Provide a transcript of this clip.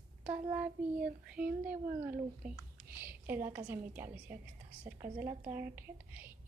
Está la Virgen de Guadalupe. Es la casa de mi tía Lucía, que está cerca de la Target.